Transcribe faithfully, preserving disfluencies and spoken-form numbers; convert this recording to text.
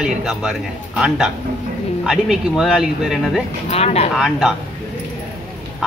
இருக்கான் பாருங்க, ஆண்டான். அடிமைக்கு முதலாளிக்கு பேர் என்னது? ஆண்டான். ஆண்டான்.